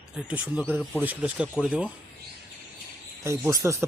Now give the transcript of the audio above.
একটু সুন্দর করে পরিষ্কার টরিষ্কার করে দেবো। তাই বসতে বসতে।